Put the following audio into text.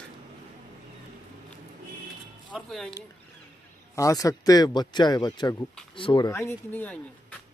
और कोई आएंगे? आ सकते हैं, बच्चा है, बच्चा सो रहा है। आएंगे कि नहीं आएंगे?